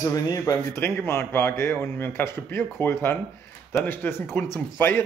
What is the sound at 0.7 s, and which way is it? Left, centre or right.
A man's voice, left.